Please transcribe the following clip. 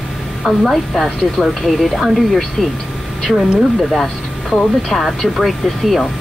A life vest is located under your seat. To remove the vest, pull the tab to break the seal.